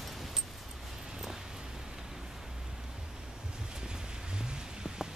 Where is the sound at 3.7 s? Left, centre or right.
Centre.